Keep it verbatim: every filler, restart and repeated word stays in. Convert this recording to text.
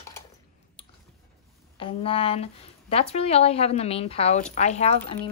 And then that's really all I have in the main pouch. I have, I mean,